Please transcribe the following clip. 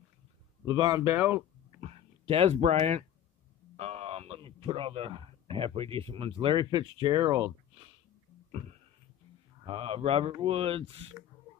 Levon Bell, Dez Bryant. Let me put all the halfway decent ones. Larry Fitzgerald, Robert Woods.